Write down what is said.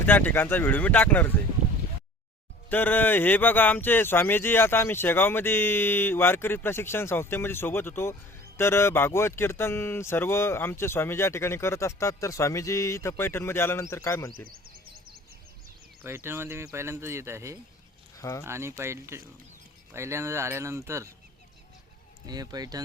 त्या ठिकाणचा व्हिडिओ मी टाकणारच आहे. तर हे बघा आमचे स्वामीजी. आता आम्ही शेगावमध्ये वारकरी प्रशिक्षण संस्थेमध्ये सोबत होतो. तर भागवत कीर्तन सर्व आमचे स्वामीजी या ठिकाणी करत असतात. तर स्वामीजी इथं पैठणमध्ये आल्यानंतर काय म्हणतील? पैठणमध्ये मी पहिल्यांदाच येत आहे. आणि पहिल्यांदा आल्यानंतर मी पैठण.